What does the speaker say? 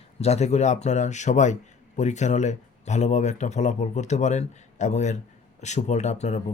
যাতে করে আপনারা সবাই পরীক্ষার হলে ভালোভাবে একটা ফলাফল করতে পারেন এবং এর সুফলটা আপনারা ভোগ।